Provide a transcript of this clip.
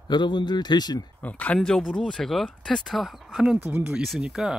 여러분들 대신 간접으로 제가 테스트하는 부분도 있으니까.